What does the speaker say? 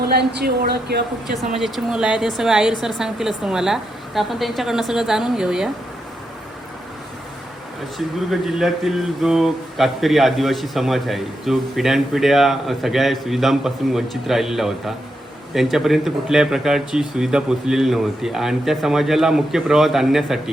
मुलांची ओळख किंवा कुठच्या समाजाची मुलं आहेत हे सगळं आईर सर सांगतीलच तुम्हाला, तर आपण त्यांच्याकडनं सगळं जाणून घेऊया. सिंधुदुर्ग जिल्ह्यातील जो कातकरी आदिवासी समाज आहे, जो पिढ्यानपिढ्या सगळ्या सुविधांपासून वंचित राहिलेला होता, त्यांच्यापर्यंत कुठल्याही प्रकारची सुविधा पोचलेली नव्हती आणि त्या समाजाला मुख्य प्रवाहात आणण्यासाठी.